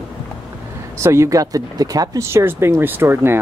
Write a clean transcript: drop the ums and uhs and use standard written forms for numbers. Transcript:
So you've got the captain's chairs being restored now.